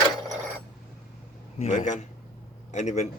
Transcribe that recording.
นี่ เหมือนกันอันนี้เป็น